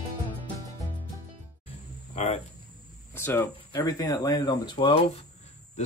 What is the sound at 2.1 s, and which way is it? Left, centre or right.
Cricket, left.